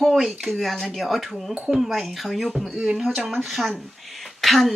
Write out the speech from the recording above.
โรยเกลือแล้วเดี๋ยวเอาถุงคลุมไว้ให้เขายุบ มื้ออื่นเฮาจั่งมาคั้น คั้น